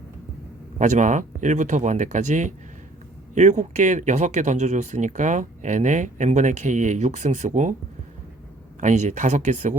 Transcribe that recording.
마지막 1부터 무한대까지 7개, 6개 던져줬으니까 n에 n분의 k에 6승 쓰고, 아니지, 5개 쓰고.